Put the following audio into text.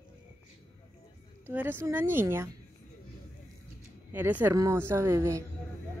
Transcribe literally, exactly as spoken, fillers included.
Tú eres una niña. Eres hermosa, bebé.